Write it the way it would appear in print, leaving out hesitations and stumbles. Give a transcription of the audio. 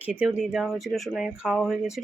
খেতেও দিয়ে দেওয়া হয়েছিল, সোনাইয়ের খাওয়া হয়ে গেছিলো।